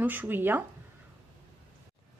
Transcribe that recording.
شوية.